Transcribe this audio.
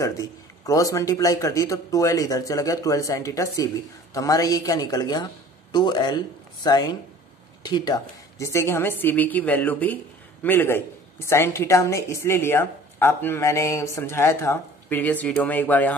कर दी, cross multiply कर दी, तो 2L इधर चला गया, 2L sine theta CB, तो हमारा ये क्या निकल गया 2L sine theta, जिससे कि हमें CB की वैल्यू भी मिल गई। साइन थीटा हमने इसलिए लिया, आपने मैंने समझाया था प्रीवियस वीडियो में, एक बार यहाँ।